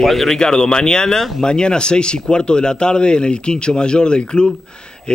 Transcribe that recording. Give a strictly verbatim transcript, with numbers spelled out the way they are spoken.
Ricardo, mañana. Mañana seis y cuarto de la tarde en el quincho mayor del club.